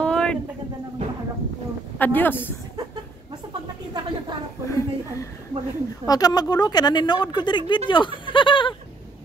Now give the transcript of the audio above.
Ganda-ganda naman yung harap ko. Adios. Basta pag nakita ko yung harap ko, yun na yan. Maganda. Huwag kang magulo kay naninood ko direct video.